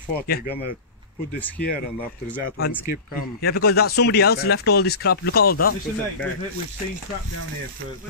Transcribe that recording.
Thought we're gonna put this here, and after that when Skip come. Yeah, because that somebody else left all this crap. Look at all that. Listen, mate, we've seen crap down here for.